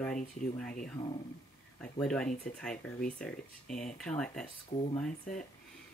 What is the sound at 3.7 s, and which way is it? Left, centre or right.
Speech, left.